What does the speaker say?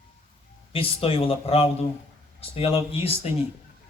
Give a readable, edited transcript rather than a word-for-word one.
Відстоювала правду, стояла в істині.